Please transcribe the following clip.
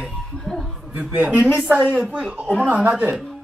Bimisa ye, puis omonaka nga te.